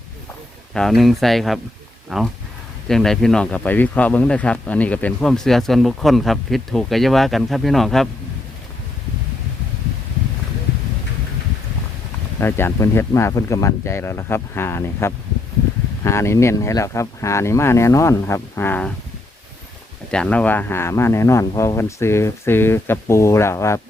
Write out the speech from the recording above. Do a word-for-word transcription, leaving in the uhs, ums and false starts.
แถวหนึ่งใส่ครับ เอา จังไดพี่น้องก็ไปวิเคราะห์เบิ่งได้ครับ อันนี้ก็เป็นความเชื่อส่วนบุคคลครับผิดถูกก็อย่าว่ากันครับพี่น้องครับ อาจารย์เพิ่นเฮ็ดมาเพิ่นก็มั่นใจแล้วล่ะครับหานี่ครับ หานี่เน้นให้แล้วครับ หานี่มาแน่นอนครับ หา อาจารย์เราว่าหามาแน่นอนเพราะเพิ่นซื้อซื้อกระปูแล้วว่า